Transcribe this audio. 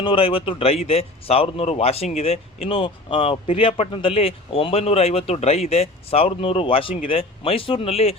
950 dry ಇದೆ, 1100 washing ಇದೆ. ಇನ್ನು ಪಿರಿಯಾಪಟ್ಟಣದಲ್ಲಿ 950 ಡ್ರೈ ಇದೆ, 1100 ವಾಷಿಂಗ್ ಇದೆ. ಮೈಸೂರಿನಲ್ಲಿ.